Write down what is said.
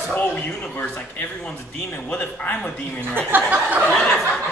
Whole universe, like everyone's a demon. What if I'm a demon right now? What if